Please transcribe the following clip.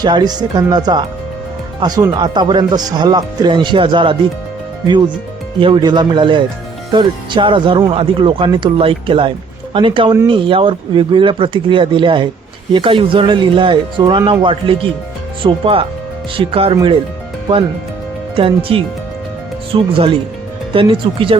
40 सेकंदाचा असून आतापर्यंत 6,83,000 अधिक व्ह्यूज या व्हिडिओला मिळाले आहेत, तर 4000हून अधिक लोकांनी तो लाईक केला आहे. अनेकांनी यावर वेगवेगळ्या प्रतिक्रिया दिल्या आहेत. एका युजरने लिहिलं आहे, "चोरांना वाटले की सोपा शिकार मिळेल, पण त्यांची चूक झाली. त्यांनी चुकीच्या"